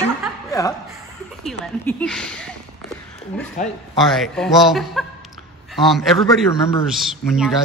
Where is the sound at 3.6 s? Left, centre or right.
Left.